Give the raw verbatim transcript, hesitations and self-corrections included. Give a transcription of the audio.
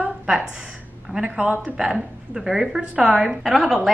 But I'm gonna crawl up to bed for the very first time. I don't have a